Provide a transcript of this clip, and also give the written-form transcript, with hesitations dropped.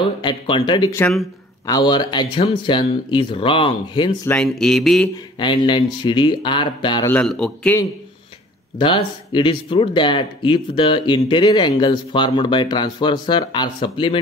At contradiction, our assumption is wrong. Hence line AB and line CD are parallel. Okay. Thus, it is proved that if the interior angles formed by transversal are supplementary.